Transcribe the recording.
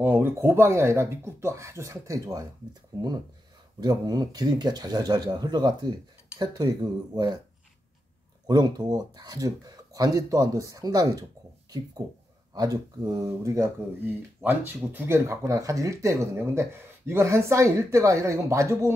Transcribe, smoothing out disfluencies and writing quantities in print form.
우리 고방이 아니라 밑굽도 아주 상태가 좋아요. 밑에 보면은 우리가 보면은 기름기가 자자자자 흘러갔듯이 태토의 그 뭐야 고령토 아주 관지 또한도 상당히 좋고 깊고 아주 그 우리가 그 이 완치구 두 개를 갖고 나는 가지 일대거든요. 근데 이건 한 쌍이 일대가 아니라 이건 마주보는.